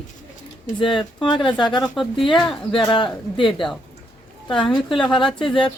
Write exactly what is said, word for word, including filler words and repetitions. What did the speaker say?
যে তোমাকে জায়গার উপর দিয়ে বেড়া দিয়ে দাও। তা আমি খুলে ফেলাচ্ছি যে।